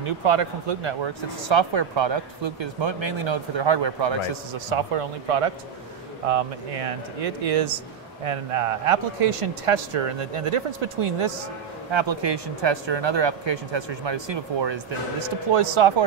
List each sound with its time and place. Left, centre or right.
0.0 s speech: right
7.4 s a man's voice: right